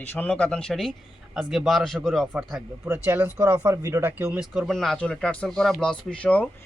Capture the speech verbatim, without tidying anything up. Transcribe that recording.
স্বর্ণ কাতান শাড়ি আজকে বারোশো করে অফার থাকবে, পুরো চ্যালেঞ্জ করা অফার। ভিডিওটা কেউ মিস করবেন না। আঁচলে টার্সেল করা, ব্লাউজ পিস সহ।